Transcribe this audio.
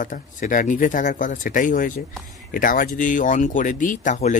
কথা, সেটা নিভে থাকার কথা, সেটাই হয়েছে। এটা আবার যদি অন করে দিই তাহলে।